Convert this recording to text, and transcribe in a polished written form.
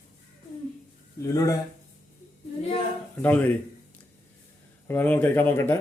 ലുലുടെ രണ്ടാൾ പേര്. അപ്പോൾ നമ്മൾ കഴിക്കാൻ നോക്കട്ടെ.